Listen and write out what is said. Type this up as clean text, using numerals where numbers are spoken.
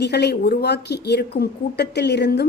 விதிகளை உருவாக்கி இருக்கும் கூட்டத்திலிருந்தும்.